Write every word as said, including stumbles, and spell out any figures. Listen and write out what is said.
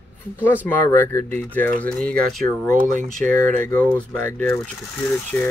Plus my record details, and you got your rolling chair that goes back there with your computer chair.